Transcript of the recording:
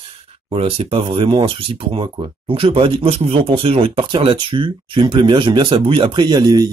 Voilà, c'est pas vraiment un souci pour moi, quoi. Donc je sais pas, dites-moi ce que vous en pensez, j'ai envie de partir là-dessus. Je me plaît bien, j'aime bien sa bouille. Après, il y a les,